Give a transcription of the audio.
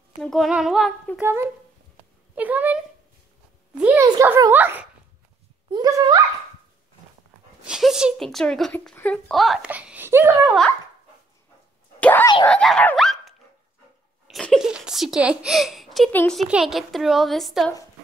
I'm going on a walk. You coming? You coming? Xena, let's go for a walk. You go for a walk? She thinks we're going for a walk. You go for a walk? Go, you wanna go for a walk? She can't. She thinks she can't get through all this stuff.